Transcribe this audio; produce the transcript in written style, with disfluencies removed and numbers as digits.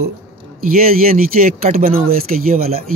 ये नीचे एक कट बना हुआ है इसका, ये वाला।